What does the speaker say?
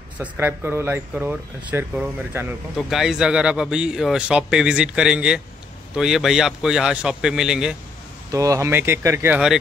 Subscribe करो, like करो और शेयर करो मेरे चैनल को। तो गाइज अगर आप अभी शॉप पे विजिट करेंगे तो ये भैया आपको यहाँ शॉप पे मिलेंगे। तो हम एक एक करके हर एक।